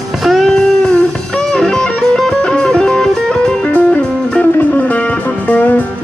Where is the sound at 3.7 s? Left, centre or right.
Left.